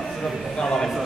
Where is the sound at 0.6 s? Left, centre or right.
Centre.